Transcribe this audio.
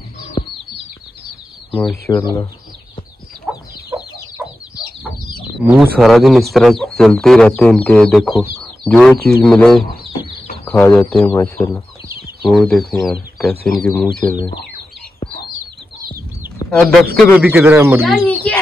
माशाल्लाह। मुंह सारा दिन इस तरह चलते ही रहते हैं इनके, देखो जो चीज़ मिले खा जाते हैं माशाल्लाह। वो देखें यार कैसे इनके मुंह चल रहे हैं। यार डक्स के बेबी किधर है मुर्गी?